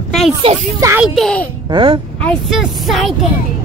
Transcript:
I'm so excited. Huh? I'm so excited.